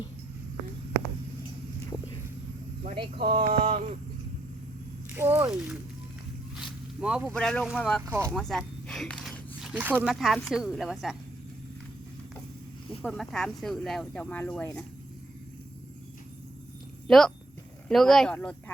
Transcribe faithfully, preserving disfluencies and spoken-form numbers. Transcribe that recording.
บ่ได้คอง โอ้ย หมอผู้บริลงมาว่าของว่าสัน มีคนมาถามซื้อแล้วว่าสัน มีคนมาถามซื้อแล้วเจ้ามารวยนะ ลูก ลูกเอ้ย จอดรถ